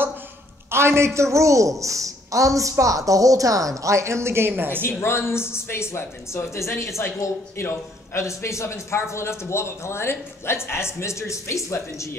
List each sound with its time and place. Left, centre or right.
0.7 s a man's voice: right
4.8 s speech: left